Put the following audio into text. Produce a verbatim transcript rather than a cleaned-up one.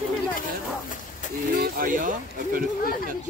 Les frères. Et Aya, enfin le, les frères.